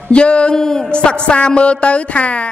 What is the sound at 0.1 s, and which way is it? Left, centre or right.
A man's voice, left.